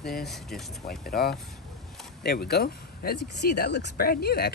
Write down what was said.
This, just wipe it off. There we go. As you can see, that looks brand new actually.